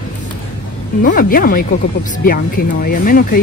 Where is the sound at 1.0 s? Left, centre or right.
Left.